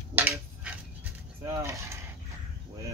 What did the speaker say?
With, without, with.